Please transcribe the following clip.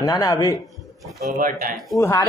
ना ना, अभी ओवर टाइम। वो हारे।